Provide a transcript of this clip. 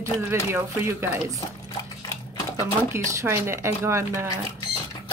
Do the video for you guys. But Monkey's trying to egg on.